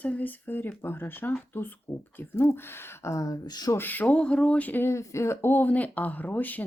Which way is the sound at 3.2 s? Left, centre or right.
Left.